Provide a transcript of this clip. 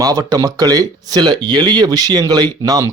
மாவட்ட மக்களே, சில எளிய விஷயங்களை நாம்